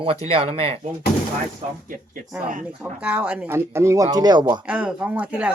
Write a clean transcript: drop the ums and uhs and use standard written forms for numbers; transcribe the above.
งวดที่แล้วนะแม่ วงกลมไว้2772 เออนี่ของเก่าอันนี้ อันนี้งวดที่แล้วบ่ เออของงวดที่แล้ว